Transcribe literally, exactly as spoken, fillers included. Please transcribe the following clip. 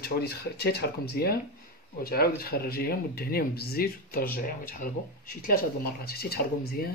تعاودي تخ... تيتحركوا مزيان وتعاودي تخرجيهم وتدهنيهم بالزيت وترجعيهم يتحرقوا شي ثلاثة د المرات حتى يتحرقوا مزيان.